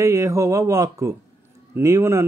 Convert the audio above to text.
యెహోవా వాక్కు. నీవు నన్ను.